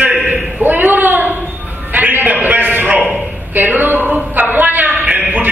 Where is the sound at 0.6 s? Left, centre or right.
Right.